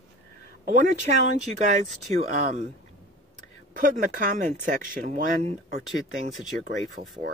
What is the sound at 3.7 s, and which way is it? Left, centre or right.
Speech, right.